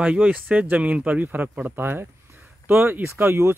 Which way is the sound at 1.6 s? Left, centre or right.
Right.